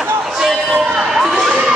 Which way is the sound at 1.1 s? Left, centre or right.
Centre.